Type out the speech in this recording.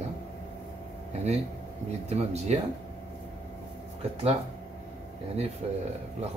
يعني ميدمه مزيان وكتطلع يعني في.